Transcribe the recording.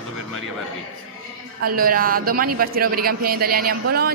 Per Maria Varricchio. Allora, domani partirò per i campioni italiani a Bologna.